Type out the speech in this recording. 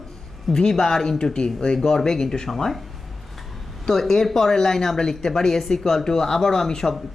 V bar into T, ওই গড় বেগ into সময়। তো এর পরের লাইনে আমরা লিখতে পারি S equal to, আবারও আমি সব।